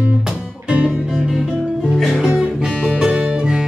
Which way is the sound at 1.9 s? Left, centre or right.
Centre.